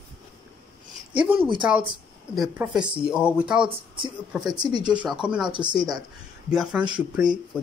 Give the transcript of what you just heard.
Even without the prophecy or without Prophet TB Joshua coming out to say that Biafrans should pray for